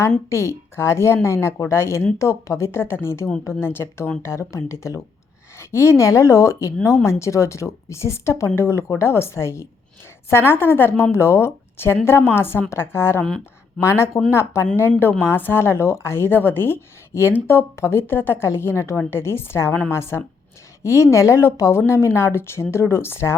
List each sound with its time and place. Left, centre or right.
0.3 s a woman's voice: left
13.2 s speech: centre
13.8 s a woman's voice: left
18.0 s a woman's voice: left